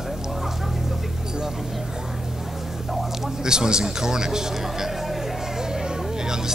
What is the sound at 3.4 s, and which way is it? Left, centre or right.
Speech, centre.